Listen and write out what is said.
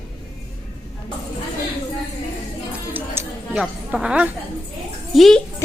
ಯಪ್ಪ ಈ.